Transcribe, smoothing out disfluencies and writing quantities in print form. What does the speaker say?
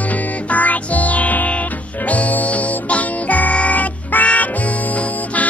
For cheer. We've been good, but we